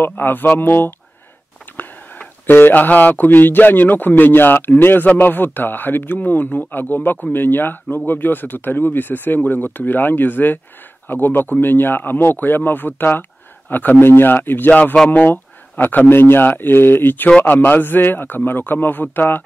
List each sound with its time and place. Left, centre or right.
0.0 s speech: left
17.3 s a man's voice: left